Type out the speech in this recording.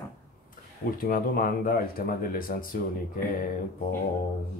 Ultima domanda, il tema delle sanzioni, che è un po'